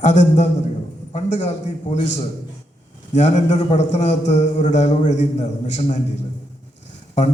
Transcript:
അതെന്താണെന്നറിയോ? പണ്ട് കാലത്ത് ഈ പോലീസ്, ഞാൻ എന്റെ ഒരു പടത്തിനകത്ത് ഒരു ഡയലോഗ് എഴുതിയിട്ടുണ്ടായിരുന്നു മിഷൻ 90-ൽ. പണ്ട്.